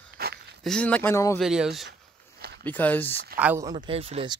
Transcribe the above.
This isn't like my normal videos because I was unprepared for this.